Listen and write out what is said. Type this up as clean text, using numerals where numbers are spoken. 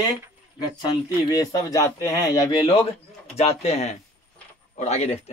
गच्छन्ति, वे सब जाते हैं या वे लोग जाते हैं। और आगे देखते हैं।